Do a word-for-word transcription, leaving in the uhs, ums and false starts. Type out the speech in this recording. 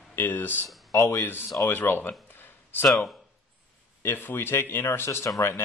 is always, always relevant. So if we take in our system right now,